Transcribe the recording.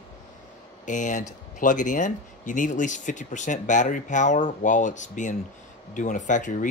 and plug it in. You need at least 50% battery power while it's doing a factory